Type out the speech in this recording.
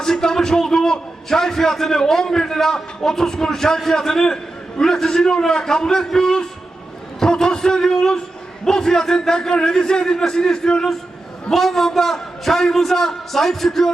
Açıklamış olduğu çay fiyatını 11 lira 30 kuruş çay fiyatını üretici olarak kabul etmiyoruz. Protesto ediyoruz. Bu fiyatın tekrar revize edilmesini istiyoruz. Bu anlamda çayımıza sahip çıkıyoruz.